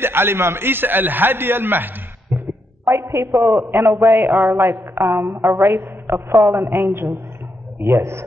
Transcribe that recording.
Al-Imam Isa al-Hadi al-Mahdi. White people, in a way, are like a race of fallen angels. Yes.